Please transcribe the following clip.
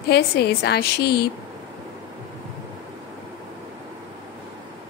This is a sheep.